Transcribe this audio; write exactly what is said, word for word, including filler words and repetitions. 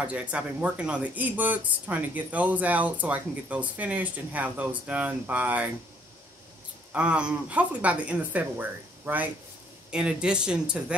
Projects. I've been working on the ebooks, trying to get those out so I can get those finished and have those done by, um, hopefully by the end of February, right? In addition to that,